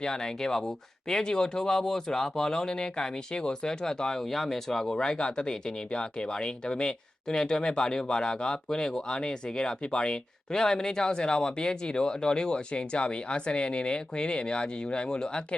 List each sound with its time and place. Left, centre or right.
0.0 s speech: centre